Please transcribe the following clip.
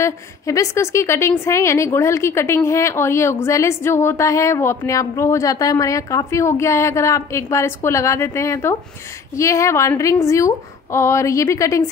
Hibiscus की cuttings हैं, यानी गुड़हल की कटिंग है। और ये ऑक्सैलिस जो होता है वो अपने आप ग्रो हो जाता है, हमारे यहाँ काफ़ी हो गया है अगर आप एक बार इसको लगा देते हैं तो। ये है वांडरिंग ज्यू और ये भी कटिंग।